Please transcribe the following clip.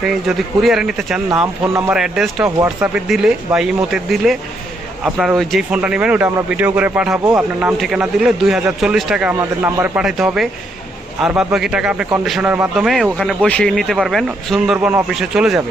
আপনি যদি কুরিয়ারে নিতে চান, নাম, ফোন নাম্বার, অ্যাড্রেসটা হোয়াটসঅ্যাপে দিলে বা ইমোতে দিলে আপনার ওই যেই ফোনটা নেবেন ওটা আমরা ভিডিও করে পাঠাবো। আপনার নাম ঠিকানা দিলে 2040 টাকা আমাদের নাম্বারে পাঠাইতে হবে। আর বাদ বাকি টাকা আপনি কন্ডিশনের মাধ্যমে ওখানে বসেই নিতে পারবেন, সুন্দরবন অফিসে চলে যাবে।